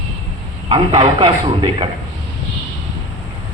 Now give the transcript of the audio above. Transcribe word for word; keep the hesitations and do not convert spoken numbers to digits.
అంత అవకాశం ఉంది ఇక్కడ.